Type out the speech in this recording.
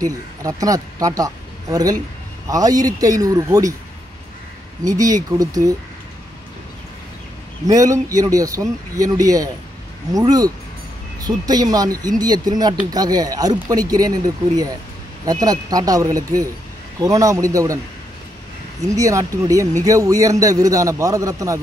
ரத்தன் டாடா அவர்கள் 1500 கோடி நிதியை கொடுத்து, மேலும் என்னுடைய முழு சொத்தையும் நான் இந்திய திருநாட்டிற்காக அர்ப்பணிக்கிறேன் என்று கூறிய ரத்தன் டாடா அவர்களுக்கு கொரோனா முடிந்தவுடன் இந்திய நாட்டினுடைய மிக உயர்ந்த விருதான பாரத ரத்னா.